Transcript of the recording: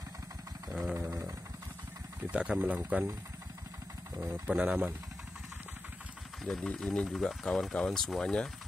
Kita akan melakukan penanaman. Jadi ini juga kawan-kawan semuanya.